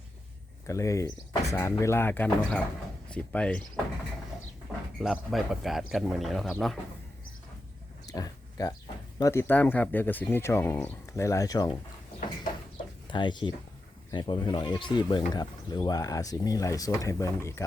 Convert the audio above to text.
ก็เลยประสานเวลากันเนาะครับสิไป รับใบประกาศกันมื้อนี้เนาะครับเนาะ อ่ะก็รอติดตามครับ เดี๋ยวก็สิมีช่องหลายๆ ช่อง ถ่ายคลิป ให้พ่อแม่พี่น้อง FC เบิ่งครับ หรือว่าอาจสิมีไลฟ์สดให้เบิ่งอีกครับ